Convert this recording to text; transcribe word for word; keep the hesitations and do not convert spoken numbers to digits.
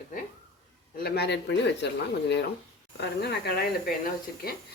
நல்லா மேரினேட் பண்ணி வச்சிடலாம் கொஞ்சம் நேரம். பாருங்கள், நான் கடாயில் இப்போ எண்ணெய் வச்சுருக்கேன்.